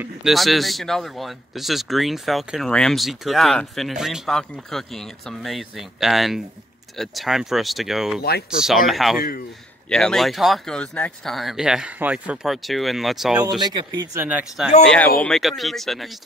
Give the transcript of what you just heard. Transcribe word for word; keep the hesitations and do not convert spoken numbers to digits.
This is make another one. This is Green Falcon Ramsey cooking yeah, finished. Green Falcon cooking. It's amazing. And a time for us to go. Like for somehow. Part two. we'll Yeah, like make tacos next time. Yeah, like for part two, and let's all just no, we'll make a pizza next time. Yo, yeah, we'll make a pizza next time.